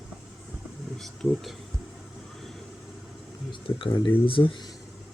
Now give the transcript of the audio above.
Ось тут ось така лінза.